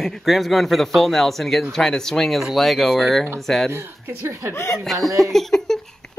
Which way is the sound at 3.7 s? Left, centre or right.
Right.